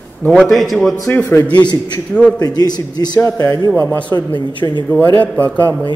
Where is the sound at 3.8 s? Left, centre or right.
Left.